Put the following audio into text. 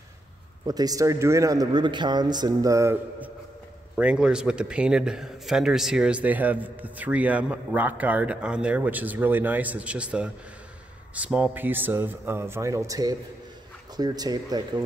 What they started doing on the Rubicons and the Wranglers with the painted fenders here is they have the 3M RockGARD on there, which is really nice. It's just a small piece of vinyl tape, clear tape that